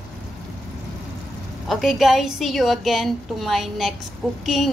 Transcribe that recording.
Okay guys, see you again to my next cooking.